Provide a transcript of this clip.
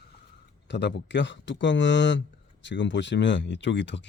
닫아볼게요. 뚜껑은 지금 보시면 이쪽이 더